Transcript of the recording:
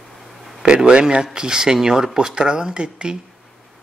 Pero heme aquí, Señor, postrado ante ti.